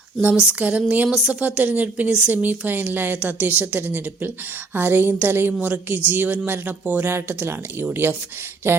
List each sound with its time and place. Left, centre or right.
0.2 s a woman's voice: centre